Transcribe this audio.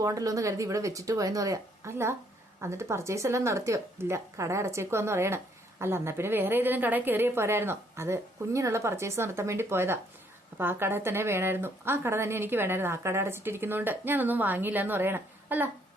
പോണ്ടല്ലോ എന്ന് കരുതി ഇവിടെ വെച്ചിട്ട് പോയെന്ന് പറയാ. അല്ല, എന്നിട്ട് പർച്ചേസ് എല്ലാം നടത്തിയോ? ഇല്ല, കട അടച്ചേക്കുവാന്ന് പറയണ. അല്ല, എന്നാ പിന്നെ വേറെ ഏതെങ്കിലും കട കയറിയ പോരായിരുന്നോ? അത് കുഞ്ഞിനുള്ള പർച്ചേസ് നടത്താൻ വേണ്ടി പോയതാ. അപ്പൊ ആ കട തന്നെ വേണമായിരുന്നു, ആ കട തന്നെ എനിക്ക് വേണമായിരുന്നു. ആ കട അടച്ചിട്ടിരിക്കുന്നോണ്ട് ഞാനൊന്നും വാങ്ങിയില്ല എന്ന് പറയണ. അല്ല,